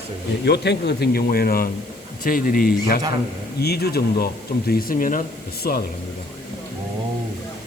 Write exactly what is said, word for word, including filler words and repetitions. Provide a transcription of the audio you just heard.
예, 요 탱크 같은 경우에는 저희들이 약 한 이 주 정도 좀 더 있으면은 수확을 합니다. 오.